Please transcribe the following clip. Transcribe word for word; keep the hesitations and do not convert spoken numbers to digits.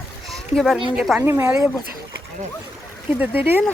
இங்கே பாருங்க, இங்கே தண்ணி மேலேயே போகுது. இது திடீர்னு.